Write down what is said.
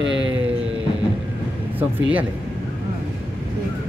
Son filiales. Sí.